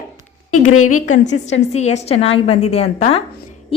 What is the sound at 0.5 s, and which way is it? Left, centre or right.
Speech, left.